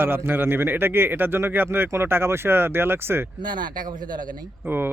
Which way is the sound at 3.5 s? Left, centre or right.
Right.